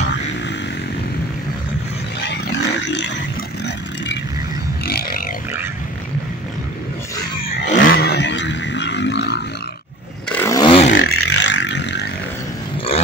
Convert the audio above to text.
(no speech)